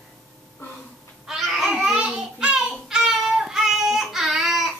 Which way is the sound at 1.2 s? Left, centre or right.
Centre.